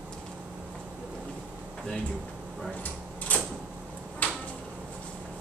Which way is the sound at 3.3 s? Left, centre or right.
Left.